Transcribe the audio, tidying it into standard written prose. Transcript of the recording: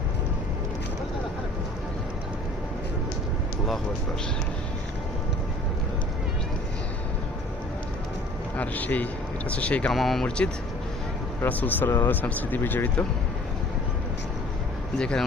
আল্লাহু আকবার। আর সেই এটা হচ্ছে সেই গামামা মসজিদ, রাসূল সাল্লাল্লাহু আলাইহি ওয়াসাল্লাম স্মৃতি বিজড়িত, যেখানে।